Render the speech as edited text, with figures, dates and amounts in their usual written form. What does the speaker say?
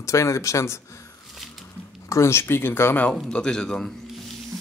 92% crunch pecan caramel, dat is het dan.